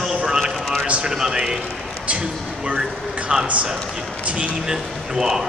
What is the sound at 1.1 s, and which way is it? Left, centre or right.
Speech, centre.